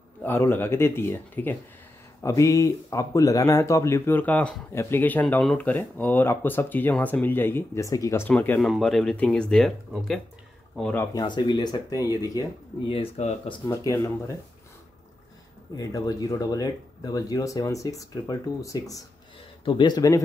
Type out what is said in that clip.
RO लगा के देती है, ठीक है। अभी आपको लगाना है तो आप लिवप्योर का एप्लीकेशन डाउनलोड करें और आपको सब चीज़ें वहाँ से मिल जाएगी, जैसे कि customer care number, everything is there, okay. और आप यहाँ से भी ले सकते हैं। ये देखिए, ये इसका customer care number है 8008800762226। तो बेस्ट बेनिफिट।